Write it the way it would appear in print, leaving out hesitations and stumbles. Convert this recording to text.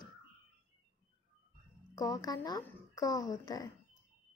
क का नाम क होता है।